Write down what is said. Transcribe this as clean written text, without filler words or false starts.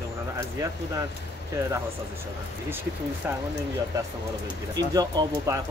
بودن و اذیت بودن که رهاسازی شدن. هیچ کی تو این سرما نمیاد دست ما رو بگیره. اینجا آب و برق.